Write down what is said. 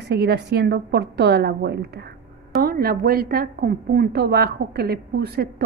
Seguir haciendo por toda la vuelta. La vuelta con punto bajo que le puse.